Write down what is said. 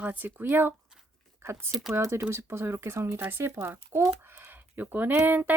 가지고요. 같이 보여드리고 싶어서 이렇게 정리 다시 해보았고, 요거는